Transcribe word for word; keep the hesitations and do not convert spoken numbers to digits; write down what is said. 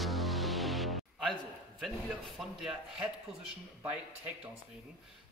Also, wenn wir von der Head Position bei Takedowns reden,